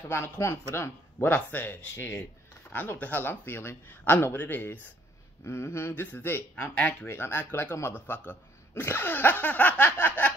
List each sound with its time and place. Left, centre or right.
0.1 s speech: left
1.2 s speech: left
5.4 s speech: left
7.0 s speech: left